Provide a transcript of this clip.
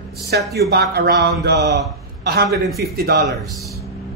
Set you back around $150.